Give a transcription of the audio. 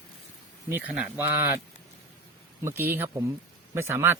นี่ขนาดว่า เมื่อกี้ครับผมไม่สามารถ